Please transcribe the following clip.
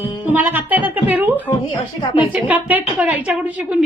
तुम्हाला कापता येतात का पेरू? हो, ही अशी कापायची. नसेल कापता येत तर बघा, हिच्याकडून शिकून.